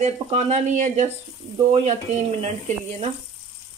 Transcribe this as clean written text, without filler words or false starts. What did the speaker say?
पकाना नहीं है, जस्ट 2 या 3 मिनट के लिए ना।